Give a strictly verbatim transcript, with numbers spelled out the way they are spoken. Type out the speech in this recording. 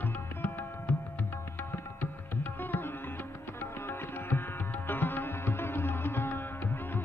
(no speech)